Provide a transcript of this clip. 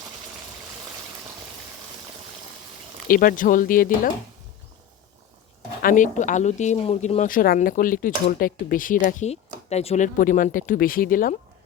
এবার ঝোল দিয়ে দিলাম। আমি একটু আলু দিয়ে মুরগির মাংস রান্না করলে একটু ঝোলটা একটু বেশি রাখি, তাই ঝোলের পরিমাণটা একটু বেশি দিলাম।